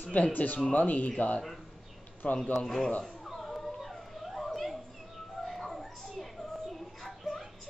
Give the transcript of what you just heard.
Spent his money he got from Gongora.